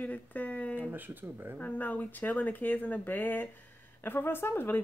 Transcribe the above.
You today. I miss you too, baby. I know we chilling, the kids in the bed. And for real, summer's really